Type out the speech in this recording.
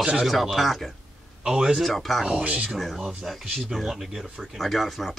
It's alpaca. Oh, is it? It's alpaca. Oh, she's gonna love that because she's been wanting to get a freaking. I got it from